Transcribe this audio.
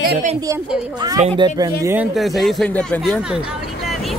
Independiente, dijo. Se independiente, se hizo independiente. Ahorita dijo.